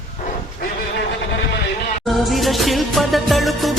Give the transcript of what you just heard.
ಸಾವಿರ ಶಿಲ್ಪದ ತಳುಕು.